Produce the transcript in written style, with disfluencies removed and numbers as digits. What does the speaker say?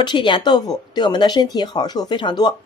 吃一点豆腐，对我们的身体好处非常多。